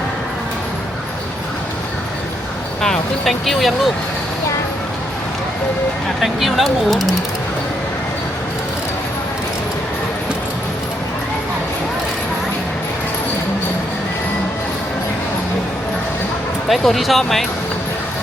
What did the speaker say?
อ้าว ขึ้น thank you ยังลูก ยัง อ่ะ thank you แล้วหมุน ได้ตัวที่ชอบไหม